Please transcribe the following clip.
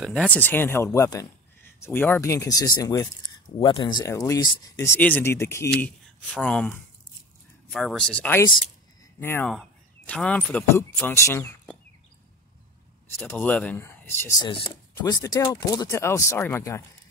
That's his handheld weapon. So we are being consistent with weapons at least. This is indeed the key from Fire vs. Ice. Now, time for the poop function. Step 11. It just says, twist the tail, pull the tail. Oh, sorry, my guy.